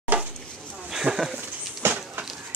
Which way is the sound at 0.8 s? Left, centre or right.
Centre.